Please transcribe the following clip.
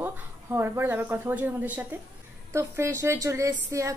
হওয়ার পরে আবার কথা বলছি তোমাদের সাথে। তো ফ্রেশ হয়ে চলে এসেছি।